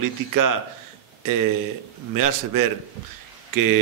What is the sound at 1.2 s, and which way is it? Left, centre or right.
A man's voice, right.